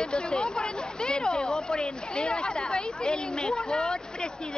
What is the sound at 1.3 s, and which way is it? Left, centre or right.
Speech, centre.